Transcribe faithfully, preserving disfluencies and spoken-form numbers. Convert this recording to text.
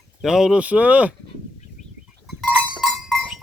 Yavrusu.